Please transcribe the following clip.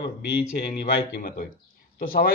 બી છે એની વાય કિંમત હોય. તો સ્વાભાવિક.